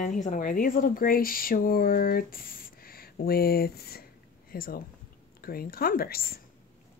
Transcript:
And he's going to wear these little gray shorts with his little green Converse.